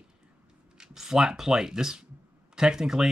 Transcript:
flat plate. This technically